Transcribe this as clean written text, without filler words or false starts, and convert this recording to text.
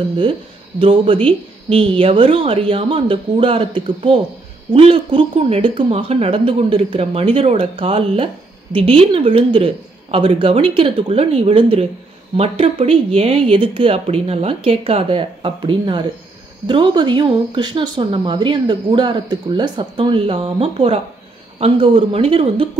வந்து, திரௌபதி, நீ எவரும் அறியாம அந்த கூடாரத்துக்கு போ. உள்ள குறுக்கும் நெடுக்குமாக நடந்து கொண்டிருக்கிற மனிதரோட காலில் திடீர்னு விழுந்துரு. அவர் கவனிக்கிறதுக்குள்ள நீ விழுந்துரு. மற்றபடி ஏன் எதுக்கு அப்படின்னெல்லாம் கேட்காத அப்படின்னாரு. திரௌபதியும் கிருஷ்ணர் சொன்ன மாதிரி அந்த கூடாரத்துக்குள்ள சத்தம் இல்லாம போறா. அங்க ஒரு மனிதர் வந்து